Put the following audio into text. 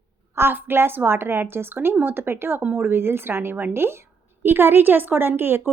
Half glass water add చేసుకుని మూత పెట్టి ఒక 3 విజిల్స్ రానివ్వండి. ఈ కర్రీ చేసుకోవడానికి ఎక్కువ